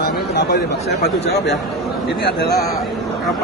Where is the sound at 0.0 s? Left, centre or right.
Left.